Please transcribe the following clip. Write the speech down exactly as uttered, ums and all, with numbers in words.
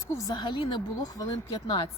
Взагалі не було хвилин п'ятнадцять.